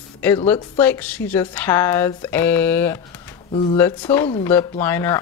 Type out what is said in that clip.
It looks like she just has a little lip liner